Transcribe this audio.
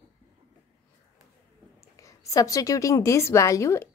Substituting this value